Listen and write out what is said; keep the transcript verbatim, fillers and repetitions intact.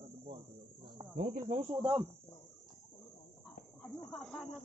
Nung kil nung su dam.